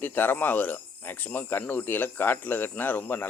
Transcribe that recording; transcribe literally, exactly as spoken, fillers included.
தரமாக வரும். மேக்ஸிமம் கன்று குட்டிகளை காட்டில் கட்டினா ரொம்ப நல்லா.